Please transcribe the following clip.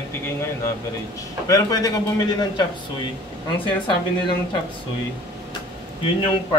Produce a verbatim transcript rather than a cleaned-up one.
twenty K ngayon average. Pero pwede ka bumili ng chop suey. Ang sinasabi nilang chop suey, yun yung